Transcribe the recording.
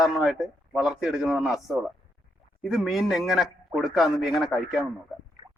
കാരണമായിട്ട് വളർത്തിയെടുക്കുന്നതാണ് അസോള. ഇത് മീനിന് എങ്ങനെ കൊടുക്കാമെന്നും എങ്ങനെ കഴിക്കാമെന്നും നോക്കാം.